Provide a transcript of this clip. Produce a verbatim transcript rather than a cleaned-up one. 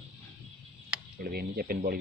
บริเวณนี้จะเป็นบริ